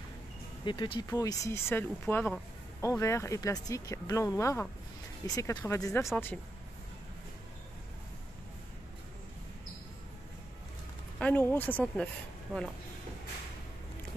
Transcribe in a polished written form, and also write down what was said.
Les petits pots ici, sel ou poivre, en verre et plastique, blanc ou noir, et c'est 99 centimes. 1,69 €, voilà.